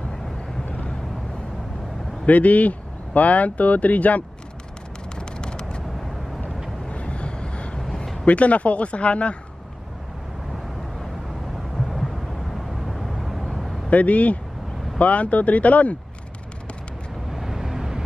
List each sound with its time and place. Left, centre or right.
2.2 s speech: left
5.2 s clip-clop: left
6.9 s vehicle: left
7.8 s a sound: centre
8.3 s speech: left
12.5 s vehicle: centre
13.8 s speech: left
17.3 s vehicle: centre